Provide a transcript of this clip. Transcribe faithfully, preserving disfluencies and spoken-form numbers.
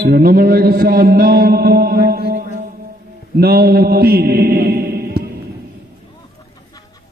र number रहेको छ नौ नौ तिन।